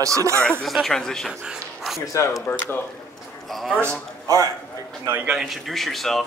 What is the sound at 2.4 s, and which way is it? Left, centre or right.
Speech, left.